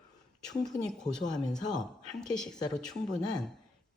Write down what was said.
충분히 고소하면서 한 끼 식사로 충분한.